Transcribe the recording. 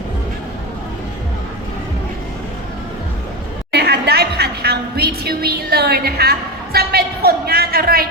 นะคะได้ผ่านทาง VTV เลยนะคะ จะเป็นผลงานอะไร